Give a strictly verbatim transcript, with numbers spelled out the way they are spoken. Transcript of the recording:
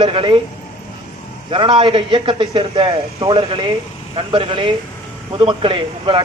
தோழர்களே, ஜனநாயக இயக்கத்தை சேர்ந்த தோழர்களே, நண்பர்களே, பொதுமக்களே, உங்கள்.